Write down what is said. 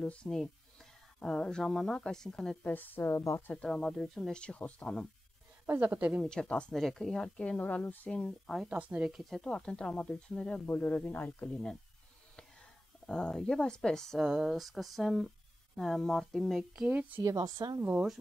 Լուսնի ժամանակ, այսինքն այդպես բարձր տրամադրություն մեզ չի խոստանում։ Բայց դա կտևի մինչև 13-ը, իհարկե նորալուսին, այ 13-ից հետո արդեն տրամադրությունները բոլորովին այլ կլինեն։ Եվ այսպես, սկսեմ մարտի 1-ից եւ ասեմ, որ